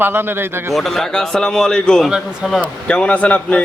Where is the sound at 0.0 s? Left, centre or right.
Right.